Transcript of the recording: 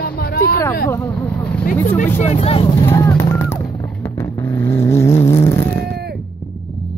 Ty krávo, hele, hele, hele. Mitsubishi Lancer.